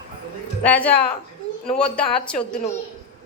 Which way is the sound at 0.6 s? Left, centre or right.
Centre.